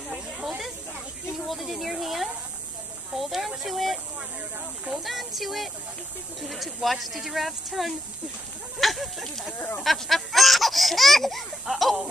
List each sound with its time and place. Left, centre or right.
0.1 s snake: right
1.5 s speech: centre
5.0 s speech: centre
8.7 s a sound: centre
9.8 s baby laughter: centre
11.6 s laughter: centre